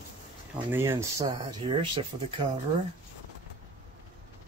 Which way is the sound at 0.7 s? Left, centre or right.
Centre.